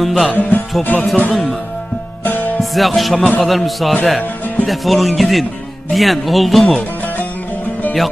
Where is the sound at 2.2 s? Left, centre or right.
Left.